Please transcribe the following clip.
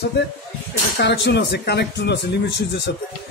সাথে একটা কানেকশন আছে, কানেকশন আছে লিমিট সুইচের সাথে।